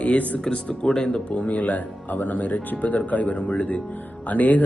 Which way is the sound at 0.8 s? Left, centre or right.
Left.